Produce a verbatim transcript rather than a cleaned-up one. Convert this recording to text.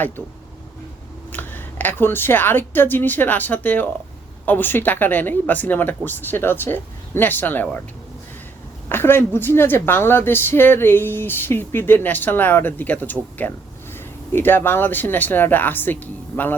পাইতো। এখন সে আরেকটা জিনিসের আশাতে অবশ্যই টাকা নেয় নাই বা সিনেমাটা করছে, সেটা হচ্ছে ন্যাশনাল অ্যাওয়ার্ড। এখন আমি বুঝি না যে বাংলাদেশের এই শিল্পীদের ন্যাশনাল অ্যাওয়ার্ডের দিকে এত ঝোঁক কেন? এটা বাংলাদেশের ন্যাশনাল অ্যাওয়ার্ডে আছে কি? বাংলা।